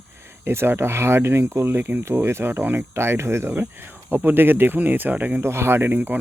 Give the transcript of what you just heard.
এই চারাটা হার্ডেনিং করলে কিন্তু এই চারাটা অনেক টাইট হয়ে যাবে। অপরদিকে দেখুন, এই চারাটা কিন্তু হার্ডেনিং করা।